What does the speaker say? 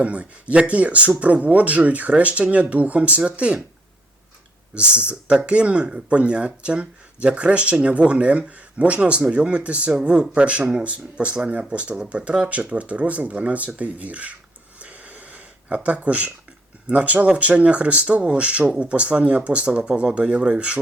Які супроводжують хрещення Духом Святим. З таким поняттям, як хрещення вогнем, можна ознайомитися в першому посланні апостола Петра, 4 розділ, 12 вірш. А також начало вчення Христового, що у посланні апостола Павла до євреїв.